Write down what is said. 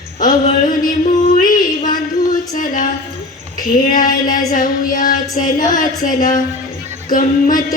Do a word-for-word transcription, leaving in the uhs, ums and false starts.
अवळून मोळी बांधू चला, खेळायला जाऊया चला चला, गंमत.